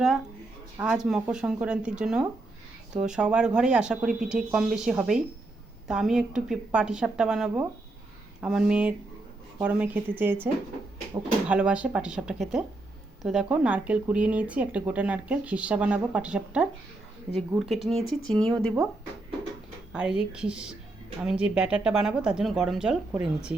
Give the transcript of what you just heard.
আজ মকর সংক্রান্তির জন্য তো সবার ঘরেই আশা করি পিঠে কম বেশি হবেই। তো আমি একটু পাটিসাপটা বানাবো। আমার মেয়ের গরমে খেতে চেয়েছে, ও খুব ভালোবাসে পাটিসাপটা খেতে। তো দেখো নারকেল কুড়িয়ে নিয়েছি, একটা গোটা নারকেল, খিসা বানাবো পাটিসাপটার। এই যে গুড় কেটে নিয়েছি, চিনিও দিব। আর এই যে আমি যে ব্যাটারটা বানাবো তার জন্য গরম জল করে নিচ্ছি।